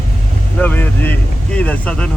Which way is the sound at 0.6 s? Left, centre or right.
Centre.